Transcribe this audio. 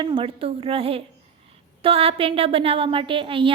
મળતું રહે. તો આ પેંડા બનાવવા માટે અહીંયા.